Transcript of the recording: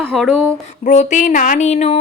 হর ব্রতে নানেন।